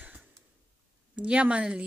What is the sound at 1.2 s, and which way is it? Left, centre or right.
Speech, right.